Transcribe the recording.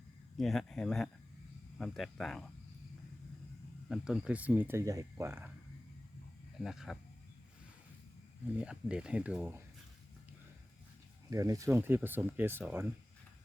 เนี่ยฮะเห็นไหมฮะ ความแตกต่าง มันต้นคริสมีจะใหญ่กว่า นะครับ อันนี้อัปเดตให้ดู เดี๋ยวในช่วงที่ผสมเกสร